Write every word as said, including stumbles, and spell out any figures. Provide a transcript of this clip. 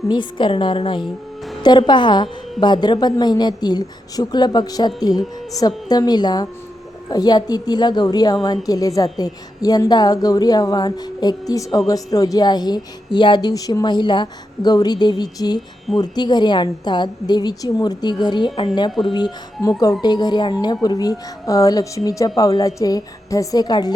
Miss करणार नाही. तर पहा, भाद्रपद महिन्यातील शुक्ल पक्षातील सप्तमीला या तिथीला गौरी आवाहन केले जाते. यंदा गौरी आवाहन एकतीस ऑगस्ट रोजी आहे. या दिवशी महिला गौरी देवीची मूर्ती घरी आणतात. देवीची मूर्ती घरी आणण्यापूर्वी, मुखवटे घरी आणण्यापूर्वी लक्ष्मीच्या पावलाचे ठसे काढले.